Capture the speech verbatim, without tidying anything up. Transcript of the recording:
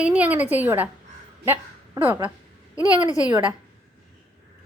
ഇനി അങ്ങനെ ചെയ്യൂടാ? ഡാ, ഇവിടെ നോക്കടാ, ഇനി അങ്ങനെ ചെയ്യൂടാ?